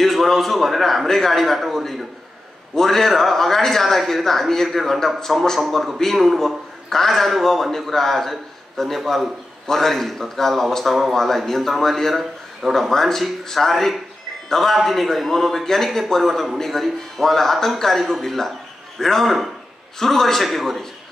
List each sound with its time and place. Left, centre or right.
0.0 s a man's voice: centre